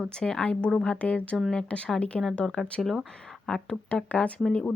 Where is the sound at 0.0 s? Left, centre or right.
Centre.